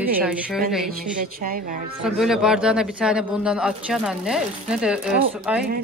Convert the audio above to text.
Çay Ben de şöyleymiş. içinde çay var. Sonra böyle bardağına bir tane bundan atacaksın anne. Üstüne de ay.